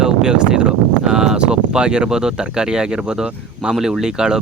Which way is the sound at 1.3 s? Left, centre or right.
Right.